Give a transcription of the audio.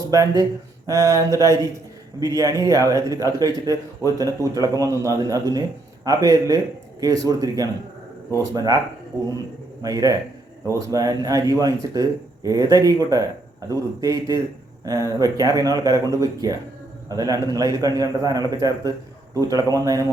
Band എന്നിട്ട് അരി ബിരിയാണി അത് കഴിച്ചിട്ട് ഒരുത്തനെ തൂറ്റിളക്കം വന്നു. അതിന് ആ പേരിൽ കേസ് കൊടുത്തിരിക്കുകയാണ് റോസ് ബാൻഡ്. ആ മയിരെ റോസ് ബാൻഡ് അരി വാങ്ങിച്ചിട്ട് ഏതരി ആയിക്കോട്ടെ അത് വൃത്തിയായിട്ട് വെക്കാൻ അറിയുന്ന ആൾക്കാരെ കൊണ്ട് വെക്കുക. അതല്ലാണ്ട് നിങ്ങളതിൽ കണ്ണി കണ്ട സാധനങ്ങളൊക്കെ ചേർത്ത് തൂറ്റിളക്കം വന്നതിന്.